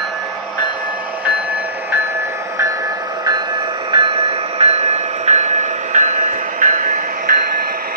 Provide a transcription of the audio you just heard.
(no speech)